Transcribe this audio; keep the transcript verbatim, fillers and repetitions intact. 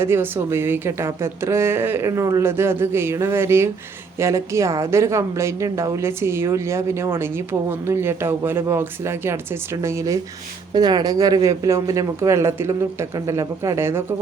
ദിവസം ഉപയോഗിക്കട്ടെ. അപ്പോൾ എത്ര ഉള്ളത് അത് കഴിയണ വരെയും ഇലക്ക് യാതൊരു കംപ്ലൈൻറ്റ് ഉണ്ടാവില്ല, ചെയ്യൂല, പിന്നെ ഉണങ്ങി പോകുമൊന്നുമില്ല കേട്ടോ. അതുപോലെ ബോക്സിലാക്കി അടച്ച് വെച്ചിട്ടുണ്ടെങ്കിൽ ഇപ്പോൾ നാടൻ കറിവേപ്പിലാകുമ്പോൾ നമുക്ക് വെള്ളത്തിലൊന്നും ഇട്ടേക്കണ്ടല്ലോ. അപ്പോൾ കടയിൽ നിന്നൊക്കെ.